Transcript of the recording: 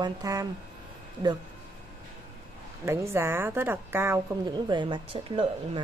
Waltham được đánh giá rất là cao, không những về mặt chất lượng mà.